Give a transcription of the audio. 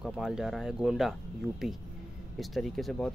का माल जा रहा है गोंडा यूपी। इस तरीके से बहुत।